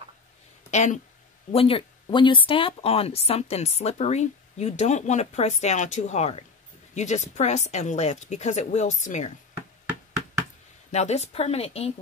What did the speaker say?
And when you stamp on something slippery, you don't want to press down too hard. You just press and lift because it will smear. Now this permanent ink